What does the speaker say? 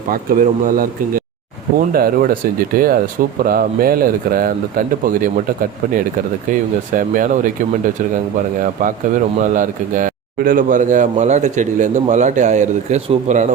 பார்க்கவே ரொம்ப நல்லா இருக்குங்க. பூண்டை அறுவடை செஞ்சுட்டு அதை சூப்பராக மேலே இருக்கிற அந்த தண்டு பகுதியை மட்டும் கட் பண்ணி எடுக்கிறதுக்கு இவங்க செம்மையான ஒரு எக்யூப்மெண்ட் வச்சுருக்காங்க பாருங்கள். பார்க்கவே ரொம்ப நல்லா இருக்குங்க. வீடியோவில் பாருங்கள், மல்லாட்டை செடியிலேருந்து மல்லாட்டை ஆயிறதுக்கு சூப்பரான.